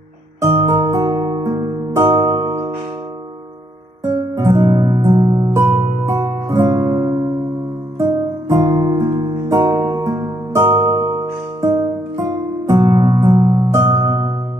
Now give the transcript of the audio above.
(no speech)